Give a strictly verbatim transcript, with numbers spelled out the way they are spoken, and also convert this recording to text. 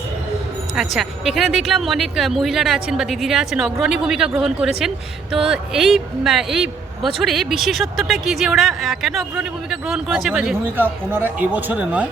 আচ্ছা, এখানে দেখলাম অনেক আহ, মহিলারা আছেন বা দিদিরা আছেন, অগ্রণী ভূমিকা গ্রহণ করেছেন। তো এই উম, এই বছরে বিশেষত্বটা কি যে ওরা আহ, কেন অগ্রণী ভূমিকা গ্রহণ করেছে বা যে- অগ্রণী ভূমিকা ওনারা এবছরে নয়।